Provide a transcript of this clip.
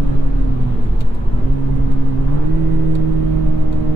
(no speech)